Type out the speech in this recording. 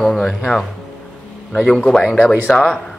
Mọi người thấy không? Nội dung của bạn đã bị xóa.